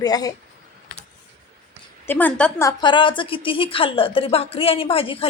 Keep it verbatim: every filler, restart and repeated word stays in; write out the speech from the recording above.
आहे. ते म्हणतात ना, फराळाचं कितीही खाल्लं तरी भाकरी आणि भाजी खाल्ली.